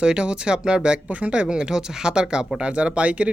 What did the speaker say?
তো এটা হচ্ছে আপনার ব্যাক পোর্শনটা এবং এটা হচ্ছে হাতার কাপড়। আর যারা পাইকারি